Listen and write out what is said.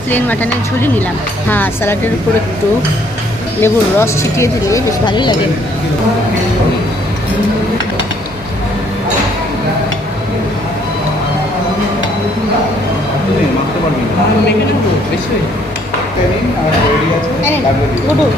Plane মাটনের ঝুলি নিলাম। হ্যাঁ, স্যালাডের উপর একটু লেবুর রস ছিটিয়ে দিলে বেশ ভালোই লাগে। গুডু।